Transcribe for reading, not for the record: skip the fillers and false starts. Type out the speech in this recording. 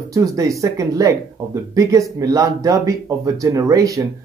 Tuesday's second leg of the biggest Milan derby of a generation.